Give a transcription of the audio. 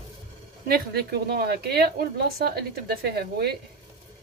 ناخذ les cure-dents هكايا، والبلاصه اللي تبدا فيها هواء.